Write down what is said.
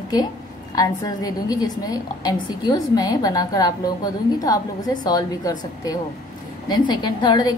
के आंसर्स दे दूंगी, जिसमें MCQs मैं बनाकर आप लोगों को दूंगी, तो आप लोग उसे सॉल्व भी कर सकते हो। Then second third.